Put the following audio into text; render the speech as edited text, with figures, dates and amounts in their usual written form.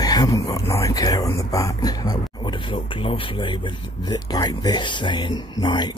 They haven't got Nike Air on the back. That would have looked lovely with like this saying Nike.